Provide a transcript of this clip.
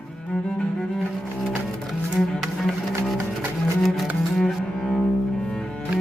(no speech)